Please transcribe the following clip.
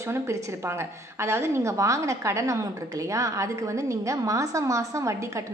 பிரிச்சிருப்பாங்க. அதாவது நீங்கள் வாங்கின கடன் அமௌண்ட் இருக்கு இல்லையா, அதுக்கு வந்து நீங்கள் மாதம் மாதம் வட்டி கட்டணும்.